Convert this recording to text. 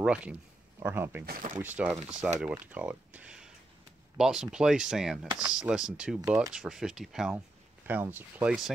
Rucking or humping. We still haven't decided what to call it. Bought some play sand. It's less than $2 for 50 pounds of play sand.